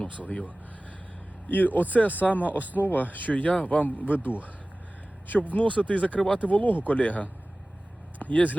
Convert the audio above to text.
Вносили його. І оце сама основа, що я вам веду. Щоб вносити і закривати вологу, колега, є.